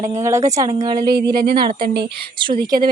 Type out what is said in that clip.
ചടങ്ങുകളൊക്കെ ചടങ്ങുകളുടെ രീതിയിൽ തന്നെ നടത്തണ്ടേ. ശ്രുതിക്കത്.